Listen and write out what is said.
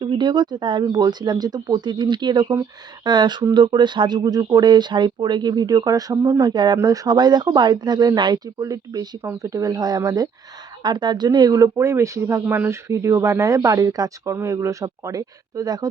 Video করছে। তাই আমি বলছিলাম যে তো প্রতিদিন কি এরকম সুন্দর করে সাজুগুজু করে শাড়ি পরে কি ভিডিও করা সম্ভব নয়? আর আমরা সবাই দেখো বাড়িতে থাকলে নাইটি পরলে একটু বেশি কমফোর্টেবল হয় আমাদের, আর তার জন্য এগুলো পরেই বেশিরভাগ মানুষ ভিডিও বানায়, বাড়ির কাজকর্ম এগুলো সব করে। তো দেখো।